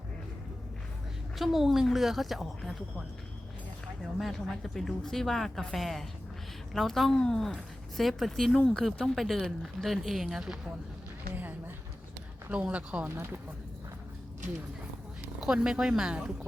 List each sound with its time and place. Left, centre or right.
1.4 s a woman's voice: centre
4.0 s a woman's voice: centre
11.3 s a sound: right
12.5 s speech: centre
15.5 s speech: centre